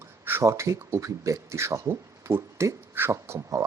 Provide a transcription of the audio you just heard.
সঠিক অভিব্যক্তি সহ পড়তে সক্ষম হওয়া।